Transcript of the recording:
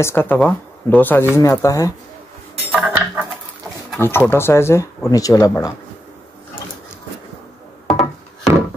इसका तवा दो साइजेस में आता है, ये छोटा साइज़ है और नीचे वाला बड़ा।